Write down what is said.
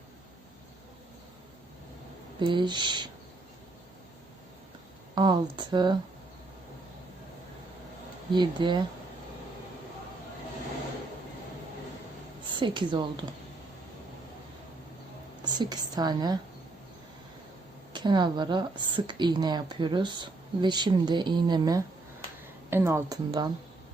5, 6, 7, 8 oldu. 8 tane kenarlara sık iğne yapıyoruz ve şimdi iğnemi en altından.